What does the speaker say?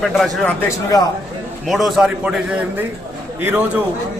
అధ్యక్షునిగా మూడోసారి పోటీ చేయింది. ఈరోజు.